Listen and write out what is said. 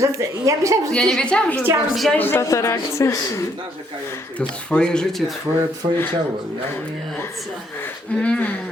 Ja myślałam, że Ja nie wiedziałam, że chciałam wziąć, że Tata reakcja. To twoje życie, twoje ciało. Ja?